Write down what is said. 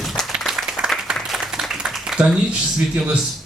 Та ніч світилась.